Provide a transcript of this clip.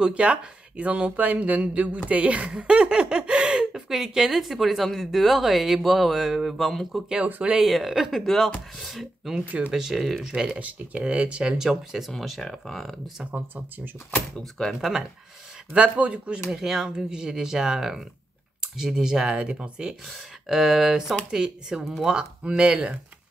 Coca. Ils en ont pas, ils me donnent deux bouteilles. Sauf que les canettes, c'est pour les emmener dehors et boire mon coca au soleil dehors. Donc, je vais aller acheter des canettes chez Aldi. En plus, elles sont moins chères, enfin, de 50 centimes, je crois. Donc, c'est quand même pas mal. Vapo, du coup, je mets rien vu que j'ai déjà dépensé. Santé, c'est au mois. Mail.